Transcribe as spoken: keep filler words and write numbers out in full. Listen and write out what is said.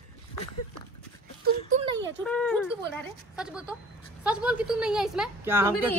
तुम तुम नहीं है, झूठ झूठ क्यों बोल रहा है रे? सच बोल तो, सच बोल कि तुम नहीं है इसमें। क्या हम क्या?